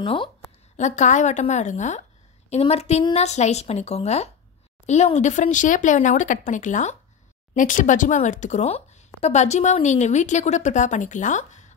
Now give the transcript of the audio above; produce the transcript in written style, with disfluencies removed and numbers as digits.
நல்லா காய் வாட்டமாக எடுங்க. இந்த மாதிரி தின்னாக ஸ்லைஸ் பண்ணிக்கோங்க. இல்லை உங்களுக்கு டிஃப்ரெண்ட் ஷேப்பில் வேணால் கூட கட் பண்ணிக்கலாம். நெக்ஸ்ட்டு பஜ்ஜி மாவு எடுத்துக்கிறோம். இப்போ பஜ்ஜி மாவு நீங்கள் வீட்டிலே கூட ப்ரிப்பேர் பண்ணிக்கலாம்.